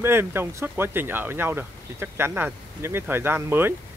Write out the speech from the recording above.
Êm trong suốt quá trình ở với nhau được thì chắc chắn là những cái thời gian mới.